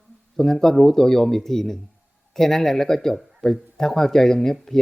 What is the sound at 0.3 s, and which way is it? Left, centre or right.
Speech, centre.